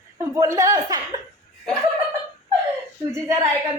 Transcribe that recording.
बोल ना, सांग ना. तुझी जर ऐका.